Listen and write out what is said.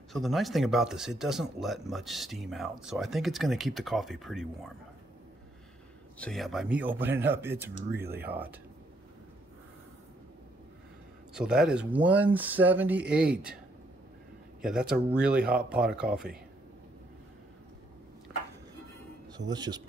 So the nice thing about this, it doesn't let much steam out. So I think it's going to keep the coffee pretty warm. So yeah, by me opening it up, it's really hot. So that is 178. Yeah, that's a really hot pot of coffee. So let's just